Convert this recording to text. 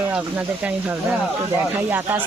আপনাদেরকে আমি ভাবলাম একটু দেখাই আকাশ।